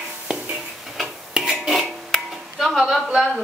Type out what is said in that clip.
蒸好的布兰子。